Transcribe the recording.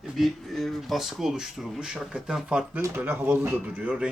Bir baskı oluşturulmuş. Hakikaten farklı, böyle havalı da duruyor.